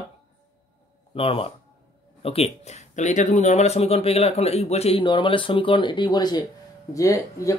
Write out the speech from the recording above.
Normal. ওকে, তাহলে এটা তুমি নর্মালের সমীকরণ পেয়ে গেলে। এখন এই বলছে, এই নর্মালের সমীকরণ এটাই বলেছে যে।